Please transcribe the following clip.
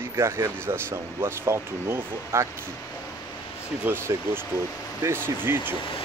Siga a realização do asfalto novo aqui. Se você gostou desse vídeo,